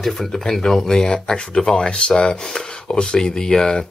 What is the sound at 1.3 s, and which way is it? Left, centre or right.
Speech, left.